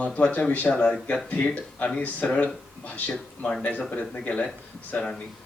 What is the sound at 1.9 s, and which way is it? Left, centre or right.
Speech, left.